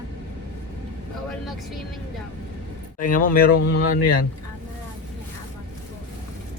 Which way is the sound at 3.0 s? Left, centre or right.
Left.